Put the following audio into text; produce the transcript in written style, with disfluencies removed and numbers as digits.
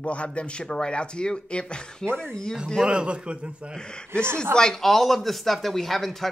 We'll have them ship it right out to you. What are you doing? I want to look what's inside it. This is like all of the stuff that we haven't touched.